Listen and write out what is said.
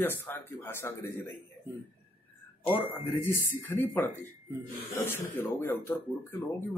स्थान की भाषा अंग्रेजी नहीं है और अंग्रेजी सीखनी पड़ती है। दक्षिण के लोग या उत्तर पूर्व के लोगों की।